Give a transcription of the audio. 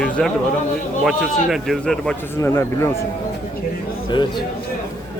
Cevizler de var ama bahçesinden, cevizler de bahçesinden ne biliyor musun? Evet.